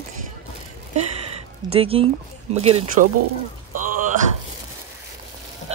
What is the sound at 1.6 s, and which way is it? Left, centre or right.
Speech, centre.